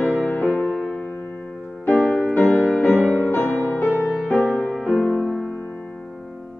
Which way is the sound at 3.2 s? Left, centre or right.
Left.